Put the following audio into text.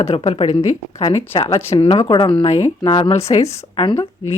10 రూపాయలు పడింది. కానీ చాలా చిన్నవి కూడా ఉన్నాయి. Normal size and.